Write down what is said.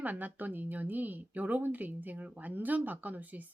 만났던 인연이 여러분들의 인생을 완전 바꿔놓을 수 있어요.